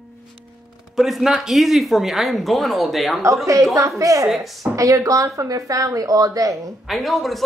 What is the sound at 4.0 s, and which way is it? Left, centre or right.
A woman's voice, right.